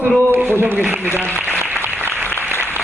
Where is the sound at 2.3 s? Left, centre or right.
Left.